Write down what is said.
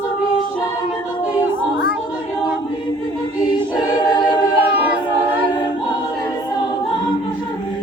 Щебетати, господаря викликати,